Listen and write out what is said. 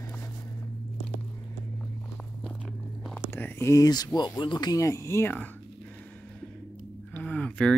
That is what we're looking at here. Very